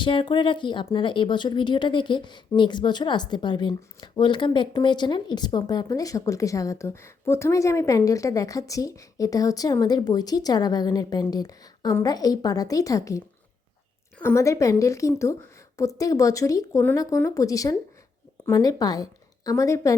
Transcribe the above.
Share করে রাখি, আপনারা এবছর ভিডিওটা দেখে নেক্সট বছর আসতে পারবেন। Welcome back to my channel, it's পম্পায় আপনাদের সকলকে স্বাগত। প্রথমে যে আমি প্যান্ডেলটা দেখাচ্ছি, এটা হচ্ছে আমাদের বৈচি চারা বাগানের প্যান্ডেল। আমরা এই পাড়াতেই থাকি। আমাদের প্যান্ডেল কিন্তু প্রত্যেক বছরই কোনো না কোনো পজিশান মানে পায়। আমাদের।